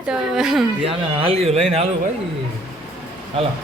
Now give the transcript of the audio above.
તો હાલ્યું લઈને હાલું ભાઈ, હાલો.